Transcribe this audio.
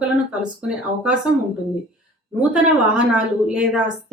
కలుసుకునే అవకాశం ఉంటుంది. నూతన వాహనాలు లేదా.